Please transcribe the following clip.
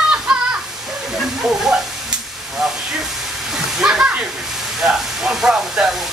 For what? Well, shoot. You're gonna shoot me. Yeah. One problem with that little